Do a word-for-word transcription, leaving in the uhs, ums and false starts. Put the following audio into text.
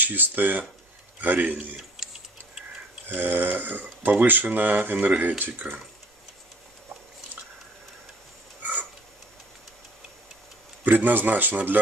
Чистое горение. Повышенная энергетика. Предназначена для